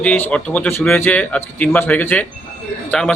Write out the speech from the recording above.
অর্থ বছর শুরু হয়েছে, আজকে 3 মাস হয়ে গেছে, 4 মাস।